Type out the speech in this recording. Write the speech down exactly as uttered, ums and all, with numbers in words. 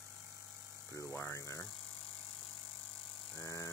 through the wiring there. And